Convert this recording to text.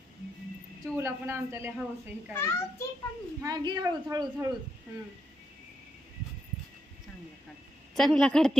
चिवला पण आमच्या लय हवस आहे हे करायची. हा घे हळूच हळूच हळूच. चांगला काढ. चांगला काढते.